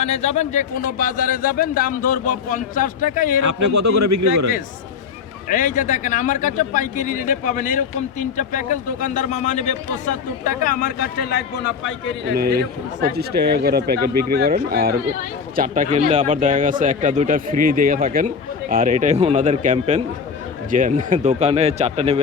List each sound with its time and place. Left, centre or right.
0.0 s a man's voice: left
3.4 s speech: right
5.5 s a man's voice: left
12.3 s speech: right